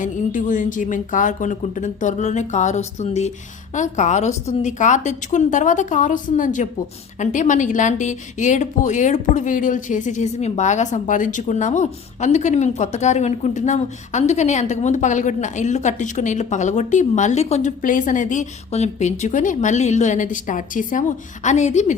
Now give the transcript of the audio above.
ఇంటి గురించి మేము కారు కొనుక్కుంటున్నాం, త్వరలోనే కారు వస్తుంది, కారు వస్తుంది, కారు తెచ్చుకున్న తర్వాత కారు వస్తుందని చెప్పు. అంటే మనం ఇలాంటి ఏడుపుడు వీడియోలు చేసి చేసి మేము బాగా సంపాదించుకున్నాము, అందుకని మేము కొత్త కారు కొనుక్కుంటున్నాము, అందుకని అంతకుముందు పగలగొట్టిన ఇల్లు కట్టించుకున్న ఇల్లు పగలగొట్టి మళ్ళీ కొంచెం ప్లేస్ అనేది కొంచెం పెంచుకొని మళ్ళీ ఇల్లు అనేది స్టార్ట్ చేసాము అనేది మీరు.